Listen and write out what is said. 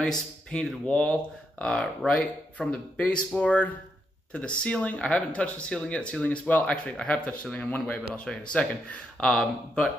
Nice painted wall right from the baseboard to the ceiling. I haven't touched the ceiling yet. Ceiling is, well, actually I have touched the ceiling in one way, but I'll show you in a second. But